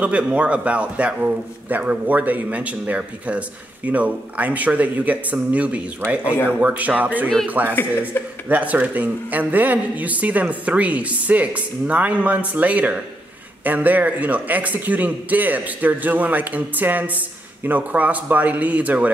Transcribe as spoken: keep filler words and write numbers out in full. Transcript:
Little bit more about that re- that reward that you mentioned there, because, you know, I'm sure that you get some newbies, right, at Oh, yeah. your workshops or your Every week. classes, that sort of thing. And then you see them three, six, nine months later, and they're, you know, executing dips. They're doing like intense, you know, cross-body leads or whatever.